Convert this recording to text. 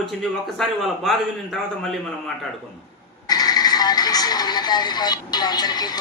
వచ్చింది. ఒక్కసారి వాళ్ళ బాధ వినిన తర్వాత మళ్ళీ మనం మాట్లాడుకుందాం. ఆర్టీసీ ఉన్నతాధికారులందరికీ.